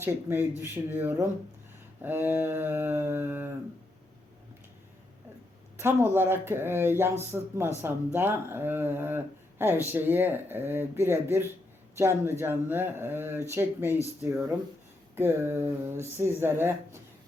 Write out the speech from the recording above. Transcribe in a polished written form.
Çekmeyi düşünüyorum. Tam olarak yansıtmasam da her şeyi birebir canlı canlı çekmeyi istiyorum. Sizlere.